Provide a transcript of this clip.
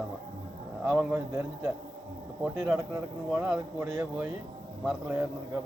அவன் கொஞ்சம் தெரிஞ்சிட்டான். இந்த பொட்டி நடக்க நடக்குன்னு போனால் அதுக்கு கூடயே போய் மரத்தில் ஏறினதுக்கு.